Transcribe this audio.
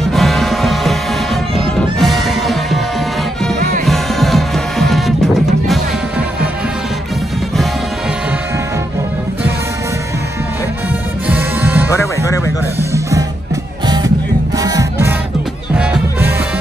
Go that way, go that way, go that way.